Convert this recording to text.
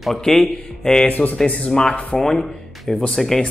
Ok? Se você tem esse smartphone e você quer